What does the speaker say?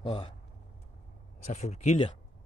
Ó, essa forquilha.